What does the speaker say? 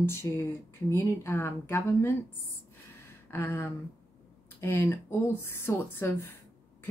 To community, governments, and all sorts of.